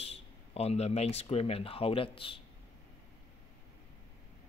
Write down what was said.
On the main screen and hold it.